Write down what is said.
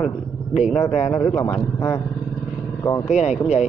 điện nó ra nó rất là mạnh ha. Còn cái này cũng vậy.